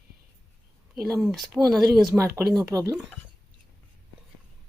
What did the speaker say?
ಇಲ್ಲ ಸ್ಪೂನ್ ಆದರೂ ಯೂಸ್ ಮಾಡ್ಕೊಳ್ಳಿ, ನೋ ಪ್ರಾಬ್ಲಮ್.